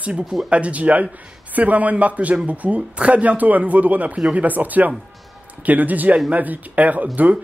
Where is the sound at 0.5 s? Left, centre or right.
Right.